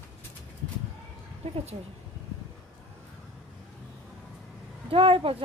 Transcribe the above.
ঠিক আছে, জয়।